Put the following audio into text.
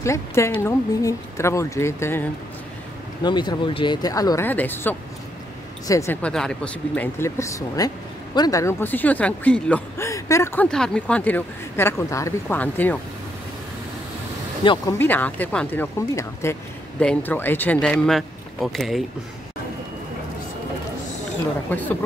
Biciclette, non mi travolgete, non mi travolgete. Allora, adesso, senza inquadrare possibilmente le persone, vorrei andare in un posticino tranquillo per raccontarmi quante ne ho, per raccontarvi quante ne ho combinate, quante ne ho combinate dentro H&M. Ok. Allora, questo